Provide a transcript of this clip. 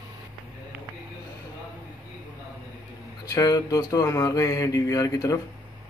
अच्छा दोस्तों, हम आ गए हैं DVR की तरफ।